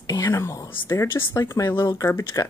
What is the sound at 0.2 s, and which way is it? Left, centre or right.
A woman's voice, left.